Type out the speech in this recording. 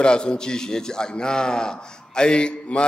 Sun ci shi, ya ce a ina ai.